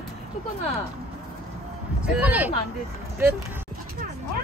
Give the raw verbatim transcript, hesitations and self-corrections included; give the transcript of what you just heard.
후끈아. 끝. 안 되지. 끝.